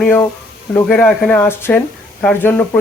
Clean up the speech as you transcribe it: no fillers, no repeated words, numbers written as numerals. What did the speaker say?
লোকেরা এখানে আসছেন, তার জন্য।